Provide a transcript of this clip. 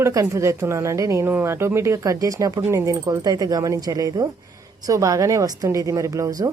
కూడా కన్ఫ్యూజ్ అవుతున్నానండి నేను. ఆటోమేటిక్గా కట్ చేసినప్పుడు నేను దీని కొలత అయితే గమనించలేదు. సో బాగానే వస్తుంది ఇది మరి బ్లౌజు.